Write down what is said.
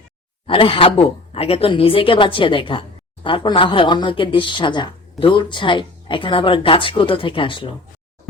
আরে হাবো, আগে তো নিজেকে বাঁচিয়ে দেখা, তারপর না হয় অন্যকে দিস সাজা। দূর ছাই, এখানে আবার গাছ কোথা থেকে আসলো?